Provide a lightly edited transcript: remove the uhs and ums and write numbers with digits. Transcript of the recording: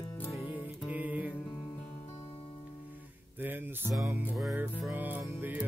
Me in. Then somewhere from the